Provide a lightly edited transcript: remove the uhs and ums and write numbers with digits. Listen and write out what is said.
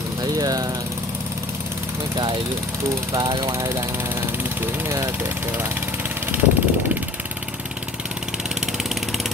Mình thấy mấy cài Kubota các bạn đang di chuyển kẹt các bạn.